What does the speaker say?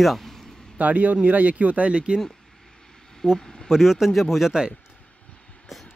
नीरा, ताड़ी और नीरा एक ही होता है, लेकिन वो परिवर्तन जब हो जाता है।